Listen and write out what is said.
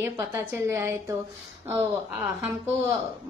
ये पता चल जाए तो हमको।